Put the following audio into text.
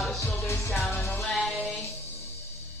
The shoulders down and away.